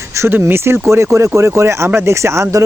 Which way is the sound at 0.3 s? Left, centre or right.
Right.